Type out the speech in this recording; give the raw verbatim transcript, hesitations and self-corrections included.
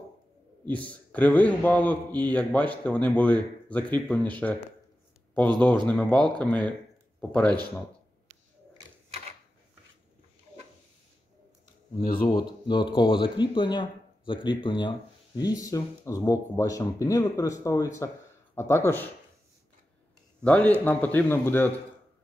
Із кривих балок, і, як бачите, вони були закріплені ще повздовжними балками поперечно. Внизу от додаткове закріплення, закріплення віссю, збоку бачимо, піни використовуються, а також далі нам потрібно буде от